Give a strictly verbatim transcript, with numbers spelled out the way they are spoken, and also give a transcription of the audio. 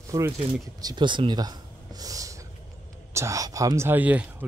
불을 지금 이렇게 지폈습니다. 자, 밤 사이에.